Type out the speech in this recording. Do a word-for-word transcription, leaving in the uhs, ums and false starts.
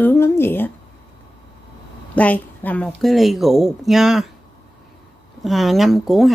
Sướng lắm vậy á. Đây là một cái ly rượu nho à, ngâm củ.